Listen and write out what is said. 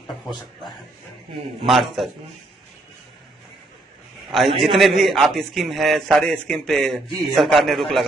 तक हो सकता है। मार्च तक। जितने भी आप स्कीम है, सारे स्कीम पे सरकार ने रोक लगा।